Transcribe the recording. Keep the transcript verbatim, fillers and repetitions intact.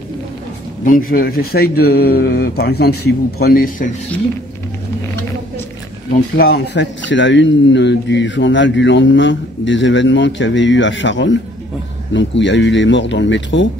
Donc je- j'essaye de, par exemple, si vous prenez celle-ci, donc là, en fait, c'est la une du journal du lendemain des événements qu'il y avait eu à Charonne, donc où il y a eu les morts dans le métro.